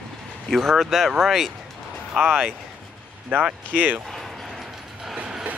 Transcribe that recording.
You heard that right. I, not Q.